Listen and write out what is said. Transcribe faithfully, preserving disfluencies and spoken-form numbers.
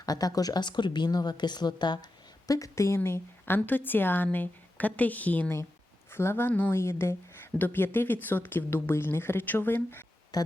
А також аскорбінова кислота, пектини, антоціани, катехіни, флавоноїди, до п'яти відсотків дубильних речовин та